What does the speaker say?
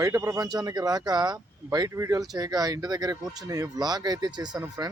బయట ప్రపంచానికి రాక బయట వీడియోలు చేయక ఇంటి దగ్గరే కూర్చుని వ్లాగ్ అయితే చేశాను ఫ్రెండ్స్.